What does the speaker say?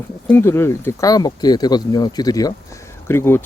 콩들을 이제 까먹게 되거든요. 쥐들이요. 그리고